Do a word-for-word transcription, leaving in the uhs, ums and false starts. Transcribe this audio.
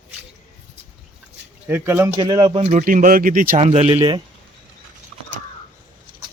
हे कलम केलेलं आपण रुटीन बघा किती छान झालेली आहे.